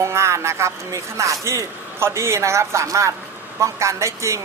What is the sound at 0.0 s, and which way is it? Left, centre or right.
Speech, right.